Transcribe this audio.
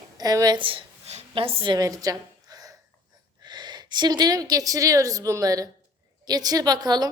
Evet. Ben size vereceğim. Şimdi geçiriyoruz bunları. Geçir bakalım.